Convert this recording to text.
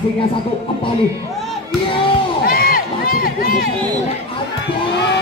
Satu kembali.